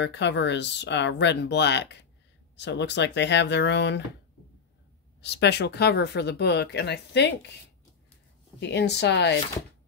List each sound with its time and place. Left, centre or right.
0.0 s speech: left
5.2 s speech: left
8.5 s speech: left